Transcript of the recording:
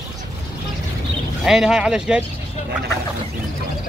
عيني هاي على إيش قد؟